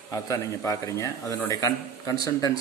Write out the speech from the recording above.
அதுதான் நீங்கள் பார்க்குறீங்க. அதனுடைய கன்சல்டன்சி.